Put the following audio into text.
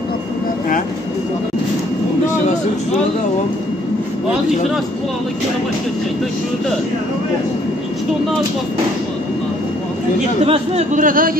Ha? Bazı işinasi qulog'ida ko'la boshqa ketgan ko'lda. 2 tonna az bosib. Yetti emasmi Qudrat aka?